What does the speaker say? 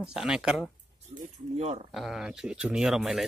Sak neker. Junior. Junior Om.